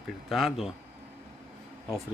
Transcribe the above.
Apertado, ó. Ó, o